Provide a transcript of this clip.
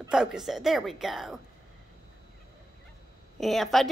Focus it. There we go. Yeah, if I